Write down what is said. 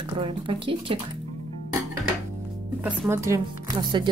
Откроем пакетик и посмотрим на содержание.